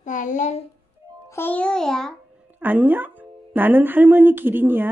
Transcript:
나는 세유야. 안녕. 나는 할머니 기린이야.